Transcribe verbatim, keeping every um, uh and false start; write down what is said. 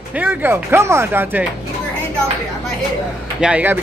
Here we go. Come on, Dante. Keep your hand off it. I might hit it. Yeah, you gotta be.